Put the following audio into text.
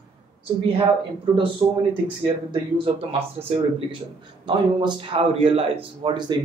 So we have improved so many things here with the use of the master slave replication. Now you must have realized what is the